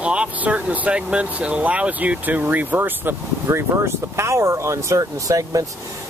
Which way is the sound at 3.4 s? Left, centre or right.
Right.